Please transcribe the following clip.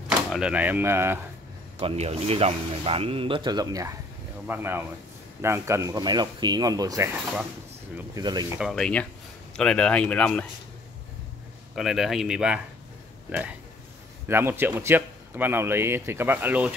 Đợt này em còn nhiều những cái dòng này bán bớt cho rộng nhà. Các bác nào đang cần một con máy lọc khí ngon bổ rẻ, các bác sử dụng cái gia đình các bác lấy nhé. Con này đời 2015 này, con này đời 2013. Đây, giá 1 triệu một chiếc. Các bác nào lấy thì các bác alo.